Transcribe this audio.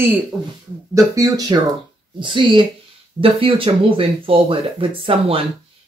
See the future moving forward with someone.